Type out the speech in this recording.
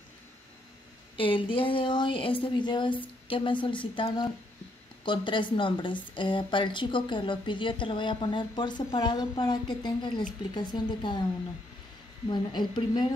El día de hoy este video es que me solicitaron con tres nombres. Para el chico que lo pidió te lo voy a poner por separado para que tengas la explicación de cada uno. Bueno, el primero.